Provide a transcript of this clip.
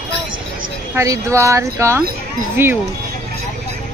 हरिद्वार का व्यू।